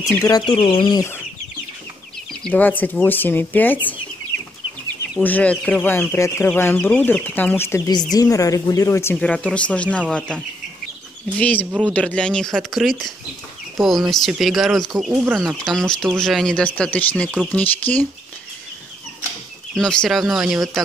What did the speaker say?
Температура у них 28,5. Уже открываем, приоткрываем брудер, потому что без диммера регулировать температуру сложновато. Весь брудер для них открыт полностью, перегородка убрана, потому что уже они достаточные крупнички, но все равно они вот так.